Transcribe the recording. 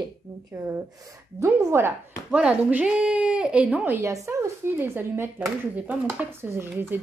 Donc voilà. Voilà, donc j'ai... Et non, il y a ça aussi, les allumettes, là où je ne vous ai pas montré parce que je les ai